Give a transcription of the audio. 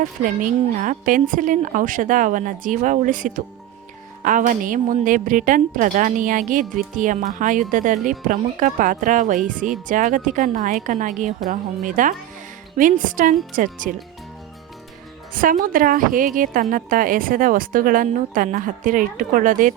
ಫ್ಲೆಮಿಂಗ್ನ penicillin ಔಷಧ ಅವನ ಜೀವ ಉಳಿಸಿತು. ಅವನೇ ಮುಂದೆ ಬ್ರಿಟನ್ ಪ್ರಧಾನಿಯಾಗಿ ದ್ವಿತೀಯ ಮಹಾಯುದ್ಧದಲ್ಲಿ ಪ್ರಮುಖ ಪಾತ್ರ ವಹಿಸಿ ಜಾಗತಿಕ ನಾಯಕನಾಗಿ ಹೊರಹೊಮ್ಮಿದ ವಿನ್ಸ್ಟನ್ ಚರ್ಚಿಲ್. ಸಮುದ್ರ ಹೇಗೆ ತನ್ನತ್ತ ಎಸೆದ ವಸ್ತುಗಳನ್ನು ತನ್ನ ಹತ್ತಿರ ಇಟ್ಟುಕೊಳ್ಳದೆ.